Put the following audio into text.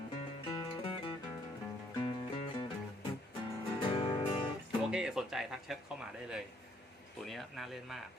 โอเค สนใจทักแชทเข้ามาได้เลย ตัวนี้น่าเล่นมาก